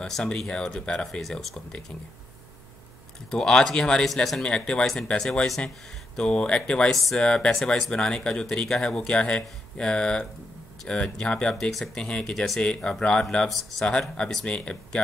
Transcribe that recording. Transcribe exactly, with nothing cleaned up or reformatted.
Summary है और जो पैराफ्रेज है, उसको हम देखेंगे। तो आज के हमारे इस लेसन में active voice and passive voice हैं। तो active voice, passive voice बनाने का जो तरीका है, वो क्या है? यहाँ पे आप देख सकते हैं कि जैसे "Abrar loves Sahar"। अब इसमें क्या?